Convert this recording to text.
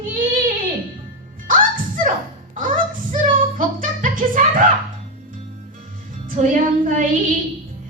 억수로 억수로 걱정다 캐사도 조양가이.